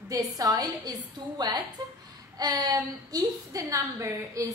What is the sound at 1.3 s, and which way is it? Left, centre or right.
A woman's voice, right.